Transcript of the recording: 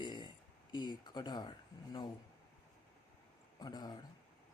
2, 1, 18, 9, 18.